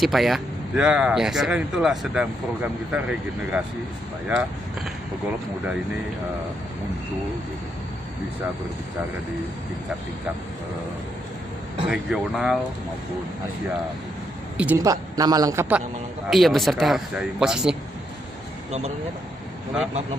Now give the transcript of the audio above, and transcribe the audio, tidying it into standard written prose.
Pak ya. Ya, sekarang itulah sedang program kita regenerasi supaya pegolf muda ini muncul gitu, bisa berbicara di tingkat-tingkat regional maupun Asia. Izin Pak, nama lengkap Pak. Nama lengkap. Iya, beserta posisinya. Nomornya Pak. Maaf,